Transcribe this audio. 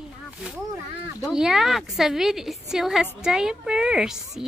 Yeah, Savid still has diapers.